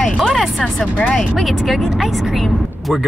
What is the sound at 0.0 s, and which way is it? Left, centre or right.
Music, centre.